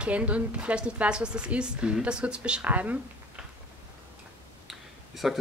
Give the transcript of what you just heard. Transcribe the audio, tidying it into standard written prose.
Kennt und vielleicht nicht weiß, was das ist, das kurz beschreiben? Ich sage.